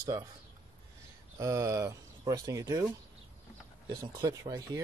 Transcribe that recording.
Stuff. First thing you do, there's some clips right here.